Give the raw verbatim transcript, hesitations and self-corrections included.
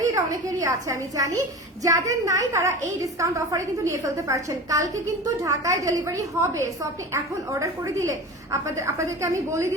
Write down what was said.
এটা অনেকেরই আছে আমি জানি। যাদের নাই তারা এই ডিসকাউন্ট অফারে কিন্তু নিয়ে ফেলতে পারছেন। কালকে কিন্তু ঢাকায় ডেলিভারি হবে, সো আপনি এখন অর্ডার করে দিলে আপনাদের আপনাদেরকে আমি বলে।